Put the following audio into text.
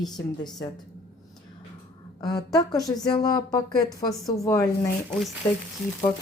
80. Також взяла пакет фасувальний, ось такий.